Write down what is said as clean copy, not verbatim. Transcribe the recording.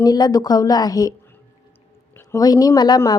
वहिनीला दुखावलं आहे. वहिनी, मला माफ.